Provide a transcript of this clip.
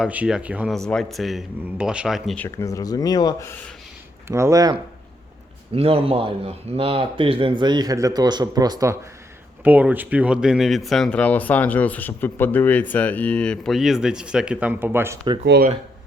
Чи як його назвати, цей блашатничок, незрозуміло. Але нормально. На тиждень заїхати для того, щоб просто поруч півгодини від центра Лос-Анджелесу, щоб тут подивитися і поїздити, всякі там побачити приколи.